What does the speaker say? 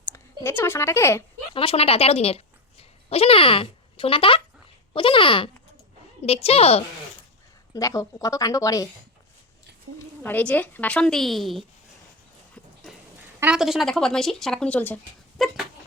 দেখছো আমার সোনাটাকে? আমার সোনাটা 13 দিনের। ওই সোনা, সোনাটা, ও সোনা, দেখছো? দেখো কত কাণ্ড করে। আর এই যে বাসন্তী, আর আমার তো সোনা দেখো বদমাইশি সারাক্ষণই চলছে।